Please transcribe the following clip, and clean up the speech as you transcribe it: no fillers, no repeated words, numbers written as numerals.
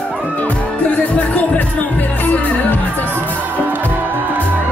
Que vous n'êtes pas complètement opérationnel. Alors attention.